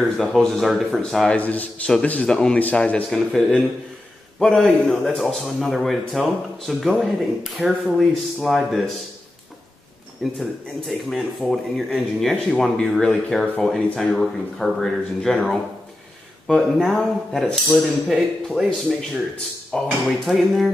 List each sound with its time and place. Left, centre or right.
0.2 s a man's voice: centre
1.3 s a man's voice: centre
10.4 s a man's voice: centre
20.2 s a man's voice: centre